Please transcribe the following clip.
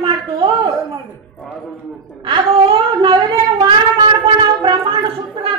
ಮಾಡ್ತು? ಅದು ನವಿಲೇನು ವಾಣ ಮಾಡ್ಕೊಂಡು ನಾವು ಬ್ರಹ್ಮಾಂಡ ಸುತ್ತ.